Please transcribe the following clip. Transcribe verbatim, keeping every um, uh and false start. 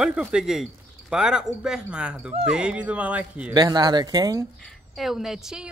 Olha o que eu peguei. Para o Bernardo, baby do Malaquias. Bernardo é quem? É o netinho.